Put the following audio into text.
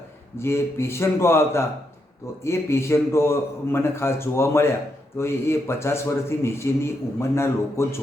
જે પેશન્ટો આવતા, તો એ પેશન્ટો મને ખાસ જોવા મળ્યા, તો એ 50 વર્ષથી નીચેની ઉંમરના લોકો જ.